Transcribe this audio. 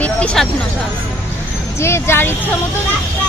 ব্যক্তি স্বাধীনতা আছে, যে যার ইচ্ছা মতো।